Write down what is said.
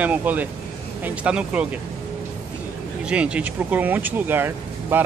Mesmo rolê. A gente tá no Kroger. Gente, a gente procurou um monte de lugar barato.